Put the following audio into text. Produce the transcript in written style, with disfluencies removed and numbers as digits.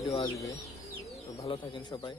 আসবে। তো ভালো থাকেন সবাই।